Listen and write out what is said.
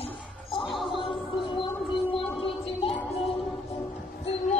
Embrasse-moi, dis-moi que tu m'aimes. Fais-moi.